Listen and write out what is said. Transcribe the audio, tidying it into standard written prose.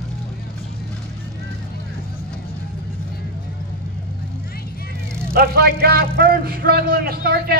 Looks like Josh Burns struggling to start that.